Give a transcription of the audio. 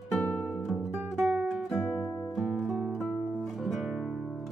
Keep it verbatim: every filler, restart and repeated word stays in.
(no speech)